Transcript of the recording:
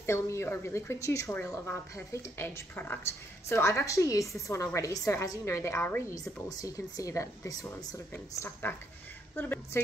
Film you a really quick tutorial of our PerfectEdge product. So I've actually used this one already. So as you know, they are reusable. So you can see that this one's sort of been stuck back a little bit. So